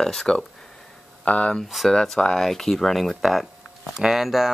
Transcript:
scope. So that's why I keep running with that. And